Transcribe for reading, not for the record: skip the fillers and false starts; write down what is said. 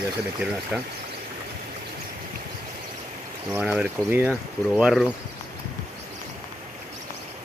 Ya se metieron acá. No van a ver comida, puro barro.